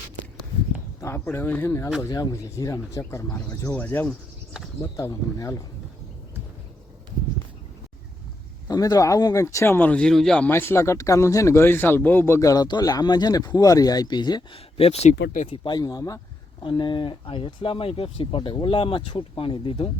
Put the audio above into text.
તો આપણે હવે છે ને હાલો જવું છે જીરામાં ચક્કર મારવા, જોવા જવું, બતાવું તમને. હાલો તો મિત્રો, આવું કંઈક છે અમારું જીરું. જે આ માછલા કટકાનું છે ને, ગઈ સાલ બહુ બગાડ હતો, એટલે આમાં છે ને ફુવારી આપી છે, પેપ્સી પટ્ટેથી પાયું આમાં. અને આ હેઠલામાં પેપ્સી પટે, ઓલામાં છૂટ પાણી દીધું.